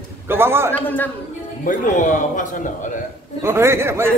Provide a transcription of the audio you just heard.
Cậu Phong ơi. Mấy mùa hoa sen nở rồi đấy. Mấy.